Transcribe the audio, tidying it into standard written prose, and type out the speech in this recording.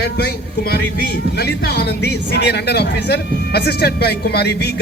Led by Kumari V. Lalita Anandi, Senior Under Officer, assisted by Kumari V.